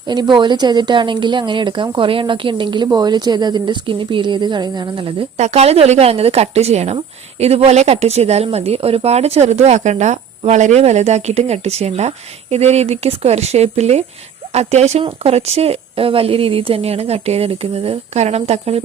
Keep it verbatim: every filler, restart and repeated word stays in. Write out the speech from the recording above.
ഇനി ബോയിൽ ചെയ്തിട്ടാണെങ്കിൽ അങ്ങനെ എടുക്കാം. കുറേ എണ്ണമൊക്കെ ഉണ്ടെങ്കിൽ ബോയിൽ ചെയ്ത് അതിന്റെ സ്കിന്ന് പീൽ ചെയ്ത് കളയുന്നതാണ് നല്ലത്. തക്കാളി തൊലി കളഞ്ഞത് കട്ട് ചെയ്യണം. ഇതുപോലെ കട്ട് ചെയ്താൽ മതി. ഒരുപാട് ചെറുതും ആക്കണ്ട, വളരെ വലുതാക്കിയിട്ടും കട്ട് ചെയ്യണ്ട. ഇതേ രീതിക്ക് സ്ക്വയർ ഷേപ്പിൽ അത്യാവശ്യം കുറച്ച് വലിയ രീതിയിൽ തന്നെയാണ് കട്ട് ചെയ്തെടുക്കുന്നത്. കാരണം തക്കാളി.